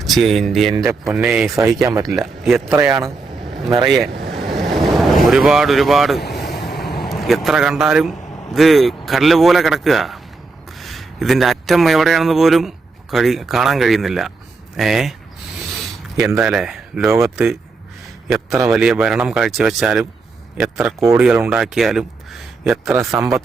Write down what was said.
എന്റെ പൊന്നെ, സഹിക്കാൻ പറ്റില്ല. എത്രയാണ് നിറയെ, ഒരുപാട് ഒരുപാട്. എത്ര കണ്ടാലും ഇത് കടല് പോലെ കിടക്കുക. ഇതിന്റെ അറ്റം എവിടെയാണെന്ന് പോലും കാണാൻ കഴിയുന്നില്ല. എന്തായാലേ ലോകത്ത് എത്ര വലിയ ഭരണം കാഴ്ചവെച്ചാലും എത്ര കോടികൾ ഉണ്ടാക്കിയാലും എത്ര സമ്പത്ത്.